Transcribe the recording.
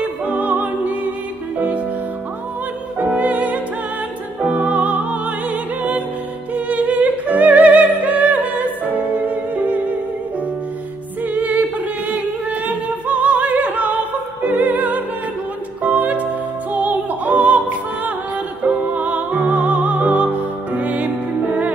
Wonniglich anbetend neigen die Könige sich. Sie bringen Weihrauch, Myrrhen und Gold zum Opfer dar, dem